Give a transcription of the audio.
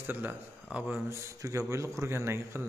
Yopishtiriladi. Обои miz tugab bo'ldi, qurigandan keyin qilinadi.